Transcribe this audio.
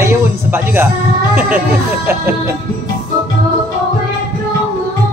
Saya pun sempat juga.